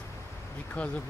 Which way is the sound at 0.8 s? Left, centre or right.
Centre.